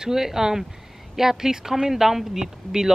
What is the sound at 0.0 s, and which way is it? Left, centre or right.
Speech, centre.